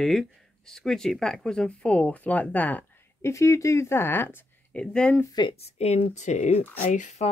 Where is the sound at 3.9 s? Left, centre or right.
Left.